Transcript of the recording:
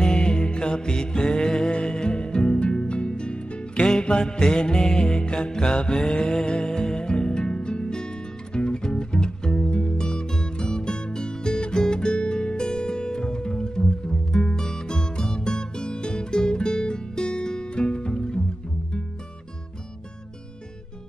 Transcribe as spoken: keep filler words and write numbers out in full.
Kapite ke batene kakabe.